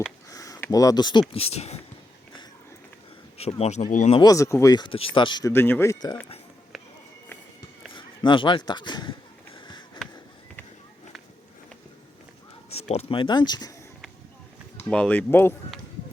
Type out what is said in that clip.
Була доступність. Щоб можна було на возику виїхати чи старшій людині вийти. На жаль, так. Спортмайданчик, волейбол.